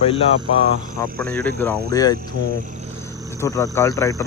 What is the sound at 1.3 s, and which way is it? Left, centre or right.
Speech, right.